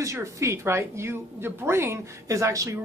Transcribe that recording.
Use your feet, right? The brain is actually